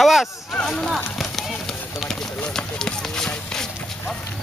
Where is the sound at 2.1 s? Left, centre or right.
Centre.